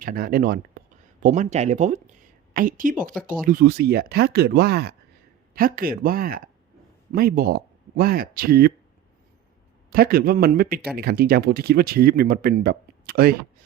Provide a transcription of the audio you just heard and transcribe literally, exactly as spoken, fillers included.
ชนะแน่นอน ผมมั่นใจเลยเพราะ ไอ้ที่บอกสกอร์ดูสูสีอะถ้าเกิดว่า ถ้าเกิดว่า ไม่บอกว่า Chief ถ้าเกิดว่ามันไม่เป็นการแข่งขันจริงจังผมจะคิดว่า Chief เนี่ยมันเป็นแบบ เอ้ย